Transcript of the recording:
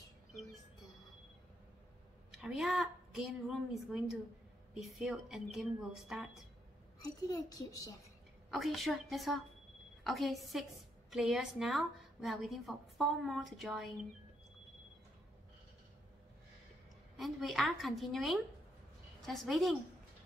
Choose the. Hurry up! Game room is going to be filled and game will start. I think a cute chef. Okay, sure, that's all. Okay, 6 players now. We are waiting for 4 more to join. And we are continuing. Just waiting.